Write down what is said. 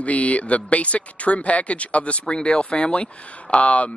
The basic trim package of the Springdale family.